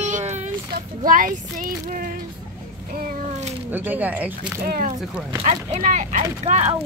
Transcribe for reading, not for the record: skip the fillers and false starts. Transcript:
Lifesavers, and look, they got extra thin pizza crust. I got a